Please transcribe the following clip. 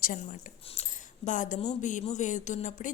అనమాట. బాదము బియ్యము వేగుతున్నప్పుడే.